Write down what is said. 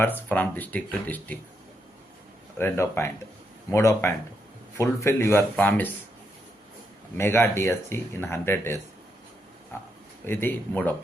From district to district, రెండో point. మూడో point, fulfil your promise, mega DSC in 100 days. ఇది మూడో.